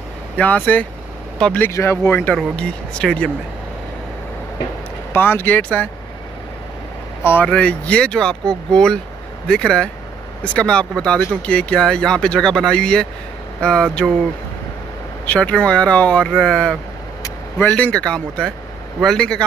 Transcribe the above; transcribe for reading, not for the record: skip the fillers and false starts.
यहाँ से पब्लिक जो है वो इंटर होगी स्टेडियम में। 5 गेट्स हैं और ये जो आपको गोल दिख रहा है इसका मैं आपको बता देता हूँ कि ये क्या है। यहाँ पे जगह बनाई हुई है जो शटरिंग वगैरह और वेल्डिंग का काम होता है। वेल्डिंग का काम।